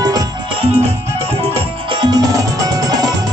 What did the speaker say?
(no speech)